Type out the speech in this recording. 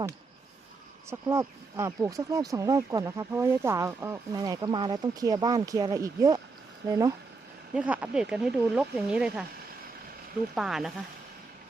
ก่อน สักรอบปลูกสักรอบสองรอบก่อนนะคะ เพราะว่ายายจ๋าไหนๆก็มาแล้วต้องเคลียร์บ้านเคลียร์อะไรอีกเยอะเลยเนาะ นี่ค่ะ อัปเดตกันให้ดูรกอย่างนี้เลยค่ะ ดูป่านะคะ